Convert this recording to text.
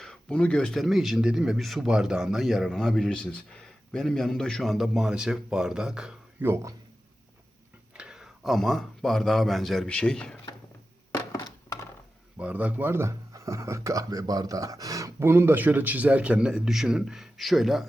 Bunu göstermek için dedim ya, bir su bardağından yararlanabilirsiniz. Benim yanımda şu anda maalesef bardak yok. Ama bardağa benzer bir şey. Bardak var da kahve bardağı. Bunun da şöyle çizerken düşünün. Şöyle.